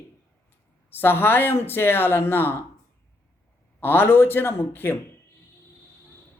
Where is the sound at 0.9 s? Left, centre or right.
Left.